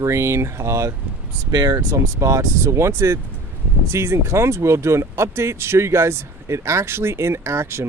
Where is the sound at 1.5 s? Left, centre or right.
Right.